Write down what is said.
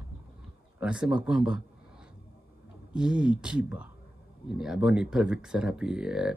Anasema kwamba hii tiba ambayo ni pelvic therapy.